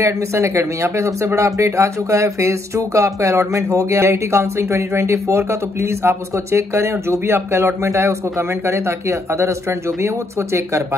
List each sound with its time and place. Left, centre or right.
0.0 s speech: right